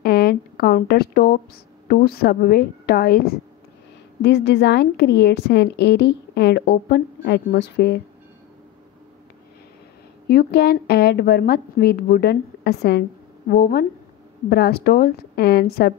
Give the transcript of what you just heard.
And countertops to subway tiles. This design creates an airy and open atmosphere. You can add warmth with wooden accent, woven brass towels and